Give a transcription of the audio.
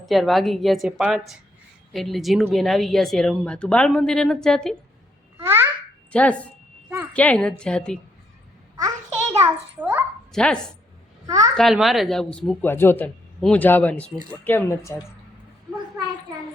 અત્યારે વાગી ગયા છે 5, એટલે જીનુબેન આવી ગયા છે રમવા. તું બાળ મંદિરે નથી જાતી? જાસ? ક્યાંય નથી જાતી? જાસ? કાલ મારે જ આવું છે મૂકવા. જો તને હું જવાની છું મૂકવા. કેમ નથી જાતી?